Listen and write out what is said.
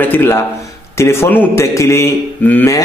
La telefɔniw tɛ kelen, mais.